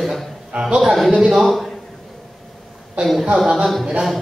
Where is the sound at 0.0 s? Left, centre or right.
Centre.